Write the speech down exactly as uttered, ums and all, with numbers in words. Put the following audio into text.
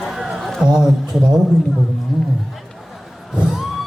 아, 저 나오고 있는 거구나.